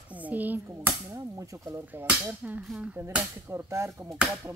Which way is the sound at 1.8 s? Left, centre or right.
Right.